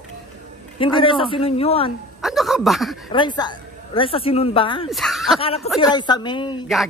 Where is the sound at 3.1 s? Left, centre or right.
Centre.